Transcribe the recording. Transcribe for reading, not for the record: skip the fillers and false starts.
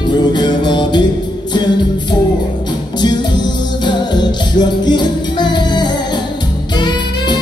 We'll give a big 10-4 to the trucking man.